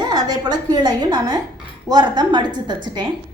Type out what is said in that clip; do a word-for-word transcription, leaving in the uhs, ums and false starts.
அதே போல் கீழேயும் நான் ஓரத்தை மடித்து தைச்சிட்டேன்.